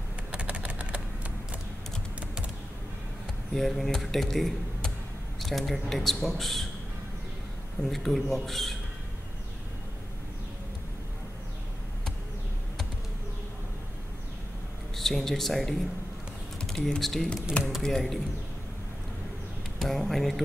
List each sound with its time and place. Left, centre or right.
0.3 s a sound: centre
3.5 s speech: centre
7.8 s speech: centre
15.0 s speech: centre
16.6 s typing: centre
17.0 s speech: centre
19.8 s speech: centre